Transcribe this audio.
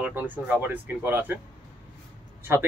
কালারটা অনেক সুন্দর, রাবার স্কিন করা আছে। সাথে।